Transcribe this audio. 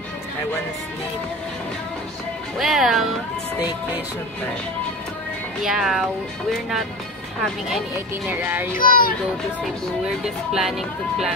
I wanna sleep. Well, It's staycation time. Yeah, we're not having any itinerary when we go to Cebu. We're just planning to plan.